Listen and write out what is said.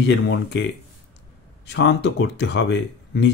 নিজের মনকে শান্ত করতে হবে।